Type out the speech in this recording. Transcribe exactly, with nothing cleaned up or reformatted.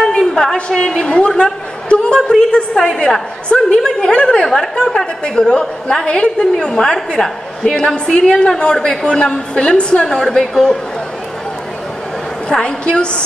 ನಿಮ್ಮ ಭಾಷೆ, ನಿಮ್ಮ ಊರನ್ನ ತುಂಬ ಪ್ರೀತಿಸ್ತಾ ಇದ್ದೀರಾ. ಸೊ ನಿಮಗೆ ಹೇಳಿದ್ರೆ ವರ್ಕೌಟ್ ಆಗುತ್ತೆ ಗುರು. ನಾ ಹೇಳಿದ್ದನ್ನು ನೀವು ಮಾಡ್ತೀರಾ. ನೀವು ನಮ್ಮ ಸೀರಿಯಲ್ನ ನೋಡಬೇಕು, ನಮ್ಮ ಫಿಲ್ಮ್ಸ್ನ ನೋಡಬೇಕು. Thank you.